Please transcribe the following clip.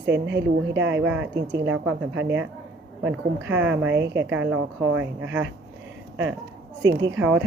sense ให้รู้ให้ได้ว่าจริง ๆ แล้วความสัมพันธ์เนี้ย มันคุ้มค่าไหมแก่การรอคอยนะคะ สิ่งที่เขา